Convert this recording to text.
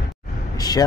الشارع.